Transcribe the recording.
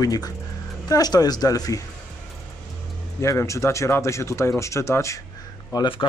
Czujnik. Też to jest Delphi. Nie wiem, czy dacie radę się tutaj rozczytać, ale w